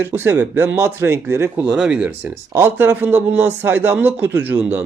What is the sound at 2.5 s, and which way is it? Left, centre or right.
Speech, right.